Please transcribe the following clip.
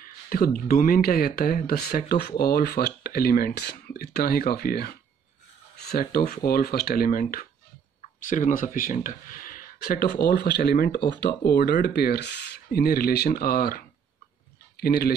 देखो डोमेन क्या कहता है, the set of all first elements, इतना ही काफ़ी है। Set of all first element, सिर्फ इतना सफिशिएंट है। Set of all first element of the ordered pairs in a relation R, in a relation।